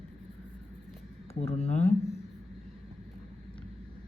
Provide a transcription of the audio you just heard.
পূর্ণ।